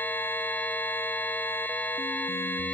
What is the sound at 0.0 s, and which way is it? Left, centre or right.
Music, left.